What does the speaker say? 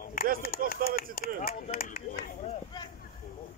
Често то ще ме центриране.